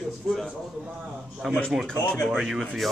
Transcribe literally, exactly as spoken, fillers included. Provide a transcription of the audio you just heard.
How much more comfortable are you with the